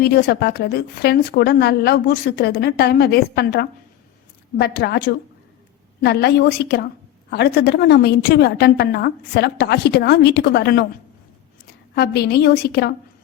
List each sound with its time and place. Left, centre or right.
0.0 s a woman's voice: left
11.9 s a woman's voice: left